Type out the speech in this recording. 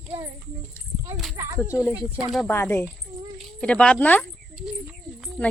তো চলে এসেছি আমরা বাঁধে। এটা বাঁধ না? না।